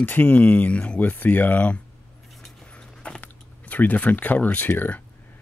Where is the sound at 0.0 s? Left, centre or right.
Left.